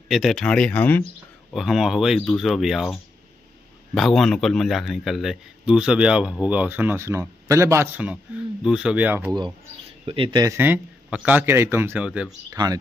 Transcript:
इते ठाड़े हम और हमारा हो गओ एक दूसरो ब्याह। भगवान को मजाक नहीं कर रहे, दूसरो ब्याह हो गओ। सुनो, सुनो, पहले बात सुनो। दूसरो ब्याह हो गओ तो इते से और का कह रही तुमसे उते ठाड़े।